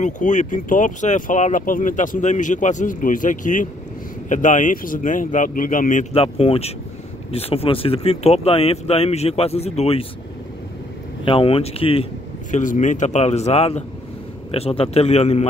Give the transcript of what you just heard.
Urucuia, Pintópolis, é falar da pavimentação da MG 402. Aqui é da ênfase, né, do ligamento da ponte de São Francisco a Pintópolis, da ênfase da MG 402. É onde que, infelizmente, está paralisada. O pessoal está até ali animado.